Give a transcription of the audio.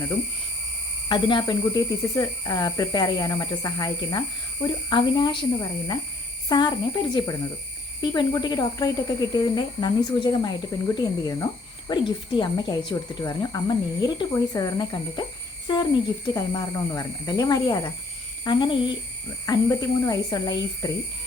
അതിന് ആ പെൺകുട്ടിയെ തിസിസ് പ്രിപ്പയർ ചെയ്യാനോ മറ്റോ സഹായിക്കുന്ന ഒരു അവിനാശ് എന്ന് പറയുന്ന സാറിനെ പരിചയപ്പെടുന്നതും. ഈ പെൺകുട്ടിക്ക് ഡോക്ടറേറ്റൊക്കെ കിട്ടിയതിന്റെ നന്ദി സൂചകമായിട്ട് പെൺകുട്ടി എന്ത് ചെയ്യുന്നു, ഒരു ഗിഫ്റ്റ് ഈ അമ്മയ്ക്ക് അയച്ചു കൊടുത്തിട്ട് പറഞ്ഞു, അമ്മ നേരിട്ട് പോയി സാറിനെ കണ്ടിട്ട് സാറിന് ഈ ഗിഫ്റ്റ് കൈമാറണമെന്ന് പറഞ്ഞു. അതല്ലേ മര്യാദ. അങ്ങനെ ഈ 53 വയസ്സുള്ള ഈ സ്ത്രീ